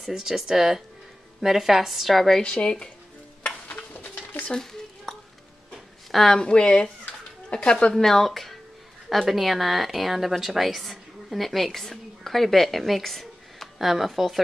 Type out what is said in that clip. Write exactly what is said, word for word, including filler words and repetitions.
This is just a Medifast strawberry shake. This one. Um, with a cup of milk, a banana, and a bunch of ice. And it makes quite a bit. It makes um, a full thirty.